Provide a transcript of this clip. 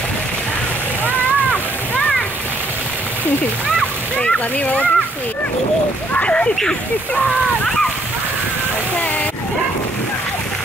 Wait, let me roll up your sleeve. Okay.